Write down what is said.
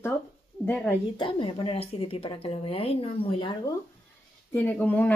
Top de rayitas, me voy a poner así de pie para que lo veáis, no es muy largo. Tiene como una